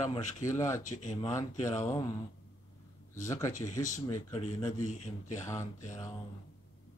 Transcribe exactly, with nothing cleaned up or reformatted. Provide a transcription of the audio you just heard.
مشکله چې ایمان تېروم، ځکه چې هیڅ مې کړي نه دي امتحان تېروم.